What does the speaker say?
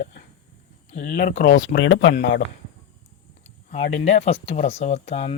നല്ലൊരു cross breed പെണ്ണാടും. ആടിന്റെ first പ്രസവത്താണ്.